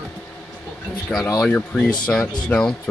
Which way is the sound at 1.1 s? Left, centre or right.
Centre.